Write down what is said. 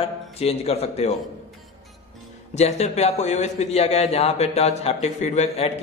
Change कर सकते हो। जेस्चर पे आपको AOSP दिया गया है, जहाँ पे touch, haptic feedback add.